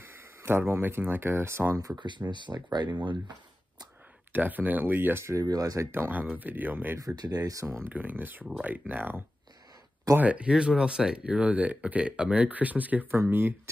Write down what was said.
Thought about making like a song for Christmas, like writing one. Definitely yesterday realized I don't have a video made for today, so I'm doing this right now. But here's what I'll say. Here's what I'll say. Okay, a Merry Christmas gift from me.